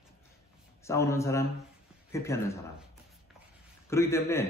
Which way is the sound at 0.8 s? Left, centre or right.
Centre.